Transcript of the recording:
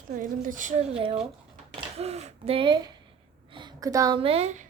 이런 데 칠해도 돼요. 네. 그 다음에.